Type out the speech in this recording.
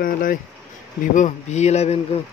तपाईँहरूलाई Vivo V11 को।